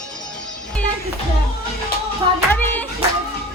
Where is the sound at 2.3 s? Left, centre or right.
Centre.